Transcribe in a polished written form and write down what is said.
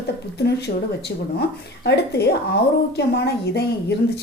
புத்துணர்ச்சியோடு வச்சுக்கணும். அடுத்து ஆரோக்கியமான இதயம் இருந்துச்சு.